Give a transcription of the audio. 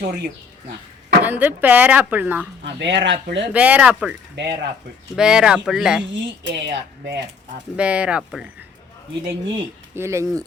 ചൊറിയും. എന്ത് പേരാപ്പിൾന്നാ? ആ, വേറാപ്പിള്. വേറാപ്പിൾ. ബേറാപ്പിൾ. ബേറാപ്പിൾ അല്ലേ? BEAR, bear. ബേറാപ്പിൾ. ഇലഞ്ഞി. ഇലഞ്ഞി.